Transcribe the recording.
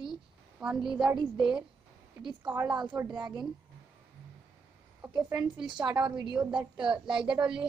One lizard is there. It is called also dragon. Okay friends, we'll start our video. That like that only.